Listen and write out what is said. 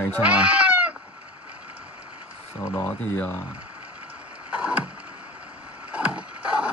Anh chàng này. Sau đó thì.